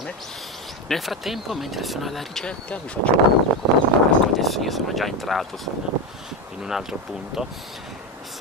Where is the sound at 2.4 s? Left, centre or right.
Left.